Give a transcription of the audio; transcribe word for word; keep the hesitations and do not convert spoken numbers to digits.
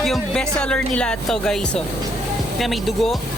Yung bestseller nila to guys, oh. Kaya may dugo.